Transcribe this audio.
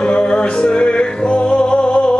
Mercy.